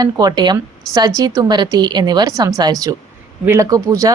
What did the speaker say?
കോട്ടയം, സജി തുമ്പരത്തി എന്നിവർ സംസാരിച്ചു. വിളക്കുപൂജ,